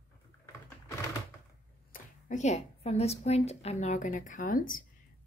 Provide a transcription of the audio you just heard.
Okay, from this point, I'm now going to count.